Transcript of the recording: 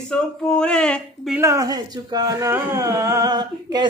सो पूरे बिला है चुकाना।